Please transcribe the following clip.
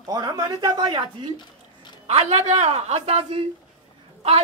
Ọ̀ràn máa ní sẹ́fà yàtí alábẹ́ àṣàṣì.